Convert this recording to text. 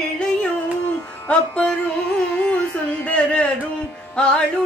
பிள்ளையும் அப்பரும் சுந்தரரும் ஆளு.